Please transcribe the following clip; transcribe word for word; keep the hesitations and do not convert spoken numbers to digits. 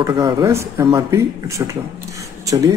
का address, M R P etcetera. चलिए।